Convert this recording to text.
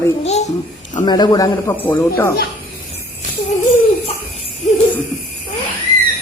അമ്മയുടെ കൂടെ അങ്ങോട്ട് പൊക്കോളൂ കേട്ടോ.